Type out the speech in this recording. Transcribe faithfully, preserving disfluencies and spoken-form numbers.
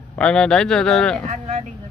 Để để, để, để. Anh ra đi.